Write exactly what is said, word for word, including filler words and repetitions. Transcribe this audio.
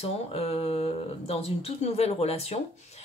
Sont euh, dans une toute nouvelle relation.